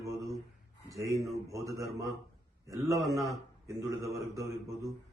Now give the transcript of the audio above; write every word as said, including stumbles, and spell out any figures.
ಇರ್ಬೋದು, ಜೈನು, ಬೌದ್ಧ ಧರ್ಮ ಎಲ್ಲವನ್ನ, ಹಿಂದುಳಿದ ವರ್ಗದವ್ರು ಇರ್ಬೋದು.